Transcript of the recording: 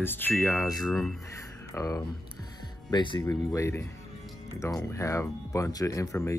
This triage room. Basically, we waiting. We don't have a bunch of information.